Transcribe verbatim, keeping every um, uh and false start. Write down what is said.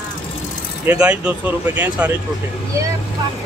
ये गाइस दो सौ रुपये के हैं सारे छोटे। ये।